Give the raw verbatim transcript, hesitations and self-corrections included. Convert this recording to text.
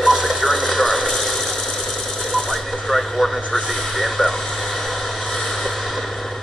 Securing Charlie. Lightning strike coordinates received inbound.